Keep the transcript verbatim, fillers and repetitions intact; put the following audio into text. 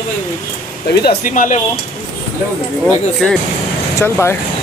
तभी तो असली माल है वो। ओके चल बाय।